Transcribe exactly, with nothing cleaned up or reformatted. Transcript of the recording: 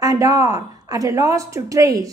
and are at a loss to trace.